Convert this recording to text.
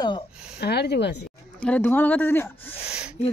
ଆର୍ ଯୁଗ ଆସି। अरे धुआं लगा था। ये।